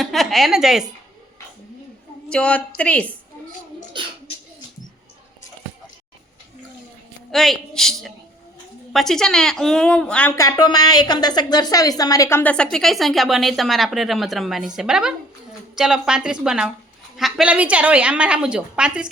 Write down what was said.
હે ને જયેશ? 34. ઓય, પછી છે ને હું આ કાંટોમાં એકમ દશક દર્શાવીશ. તમારે એકમ દશકથી કઈ સંખ્યા બને એ તમારે આપણે રમત રમવાની છે, બરાબર? ચલો, 35 બનાવો. હા, પેલા વિચાર હોય આમાં સામું જો, 35.